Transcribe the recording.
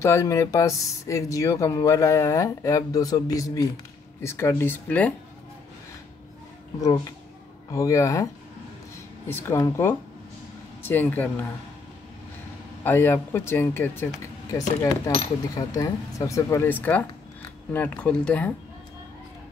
तो आज मेरे पास एक जियो का मोबाइल आया है F220B। इसका डिस्प्ले ब्रोक हो गया है, इसको हमको चेंज करना है। आइए आपको चेंज कैसे करते हैं आपको दिखाते हैं। सबसे पहले इसका नट खोलते हैं।